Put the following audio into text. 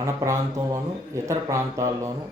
మన ప్రాంతంలోను ఇతర ప్రాంతాల్లోనూ.